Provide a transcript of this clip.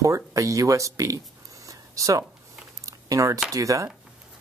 Port a USB. So, in order to do that,